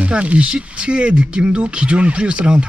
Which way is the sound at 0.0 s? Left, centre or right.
Right.